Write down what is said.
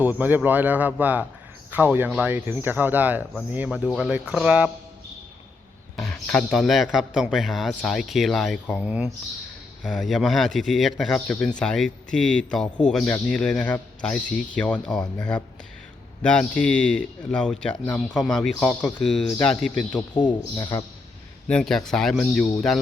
สูจน์มาเรียบร้อยแล้วครับว่าเข้าอย่างไรถึงจะเข้าได้ วันนี้มาดูกันเลยครับ ขั้นตอนแรกครับต้องไปหาสาย K-line ของYamaha TTX นะครับ จะเป็นสายที่ต่อคู่กันแบบนี้เลยนะครับ สายสีเขียวอ่อนๆนะครับ ด้านที่เราจะนำเข้ามาวิเคราะห์ก็คือด้านที่เป็นตัวผู้นะครับ เนื่องจากสายมันอยู่ด้าน